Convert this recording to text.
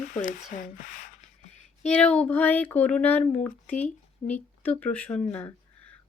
করেছেন। এরা উভয়ে করুণার মূর্তি, নিত্য প্রসন্না।